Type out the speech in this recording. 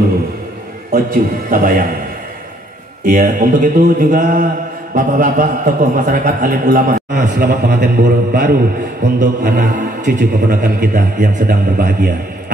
Ocu Tabayang. Ya, untuk itu juga bapak-bapak, tokoh masyarakat, alim ulama, selamat pengantin baru untuk anak cucu keponakan kita yang sedang berbahagia.